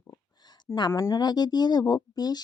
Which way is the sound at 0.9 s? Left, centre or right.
Left.